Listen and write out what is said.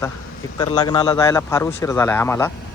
एकतर लग्नाला जायला फार उशीर झाला आहे आम्हाला.